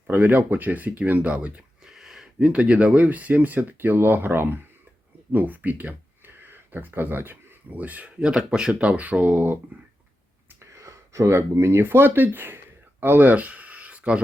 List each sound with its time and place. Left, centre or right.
0.1 s speech: right
1.8 s speech: centre; by 8.1 s right
8.2 s speech: centre
10.8 s speech: right
13.0 s a sound: right